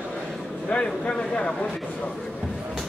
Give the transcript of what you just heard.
Да, и рука, нога работает, все.